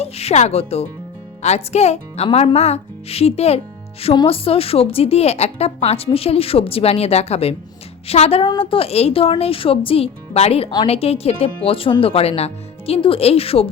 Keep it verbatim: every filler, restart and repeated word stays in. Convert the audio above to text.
স্বাগত। আজকে আমার মা শীতের সমস্ত সবজি দিয়ে একটা পাঁচমিশালি সবজি বানিয়ে দেখাবে। সাধারণত এই ধরনের সবজি বাড়ির অনেকেই খেতে পছন্দ করে না, কিন্তু এই সবজি।